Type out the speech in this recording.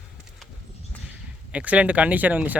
Excellent condition ఉంది sir.